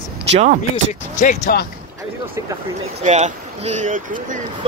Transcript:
Jump. Music. TikTok. Have you seen those TikTok remixes? Yeah.